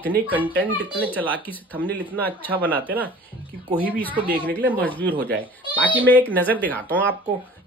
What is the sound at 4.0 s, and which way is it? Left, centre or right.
Speech, centre.